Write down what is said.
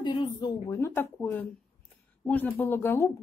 Бирюзовый, ну такой, можно было